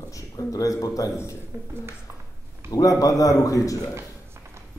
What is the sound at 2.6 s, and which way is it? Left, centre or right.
A man's voice, left.